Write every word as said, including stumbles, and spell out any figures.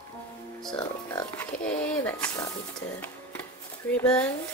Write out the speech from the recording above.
So okay, let's start with the ribbon.